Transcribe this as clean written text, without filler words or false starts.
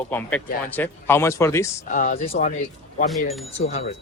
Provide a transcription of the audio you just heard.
Compact phone છે. How much for this? This one is 1,200,000.